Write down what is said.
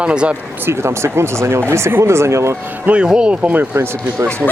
За скільки там секунд це зайняло? 2 секунди зайняло. Ну і голову помив, в принципі. Тобто, ну,